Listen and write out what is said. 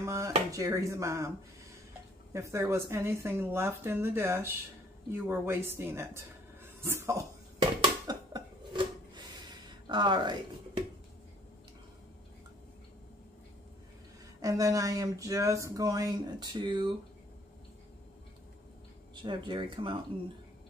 And Jerry's mom. If there was anything left in the dish, you were wasting it. So, all right. And then I am just going to, should have Jerry come out and